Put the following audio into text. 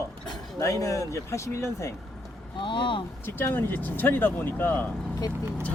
나이는 이제 81년생. 예, 직장은 이제 진천이다 보니까 개띠.